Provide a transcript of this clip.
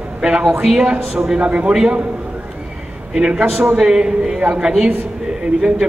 Pedagogía sobre la memoria. En el caso de Alcañiz, evidentemente.